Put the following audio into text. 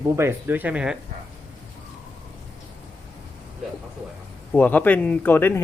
Blue Base ด้วยใช่ไหมฮะ ครับ เหลืองเขาสวยครับ หัวเขาเป็น Golden.